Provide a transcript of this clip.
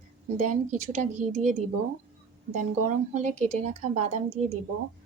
দেন কিছুটা ঘি দিয়ে দিব। দেন গরম হলে কেটে রাখা বাদাম দিয়ে দিব।